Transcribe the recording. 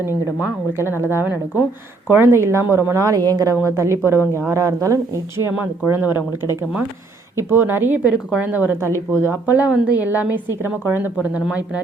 நீங்கிடுமா. உங்களுக்கு எல்லாம் நல்லதாகவே நடக்கும். குழந்தை இல்லாமல் ரொம்ப நாள் ஏங்குறவங்க, தள்ளி போகிறவங்க யாராக இருந்தாலும் நிச்சயமாக அந்த குழந்தை வரவங்களுக்கு கிடைக்குமா. இப்போது நிறைய பேருக்கு குழந்தை வர தள்ளி போகுது. அப்போல்லாம் வந்து எல்லாமே சீக்கிரமாக குழந்தை பிறந்தணுமா. இப்போ.